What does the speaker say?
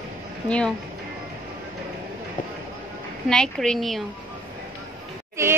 New. Nike Renew.